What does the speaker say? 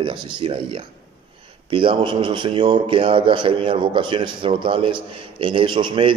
Asistir a ella. Pidamos a nuestro Señor que haga germinar vocaciones sacerdotales en esos medios.